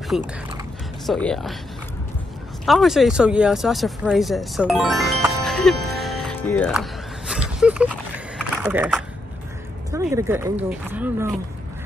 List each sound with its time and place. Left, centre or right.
0.1 s speech: centre
2.6 s speech: centre
6.5 s a sound: centre
9.8 s speech: centre